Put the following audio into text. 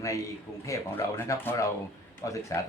ในกรุงเทพของเรานะครับ เพราะเราก็ศึกษา